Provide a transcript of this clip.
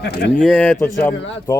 Nie, to trzeba. To.